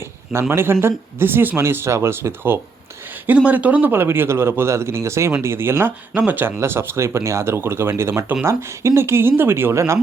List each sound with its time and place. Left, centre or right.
0.5 s speech: right
3.2 s speech: centre; by 10.0 s right